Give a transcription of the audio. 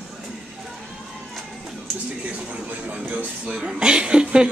Just in case you want to blame it on ghosts later.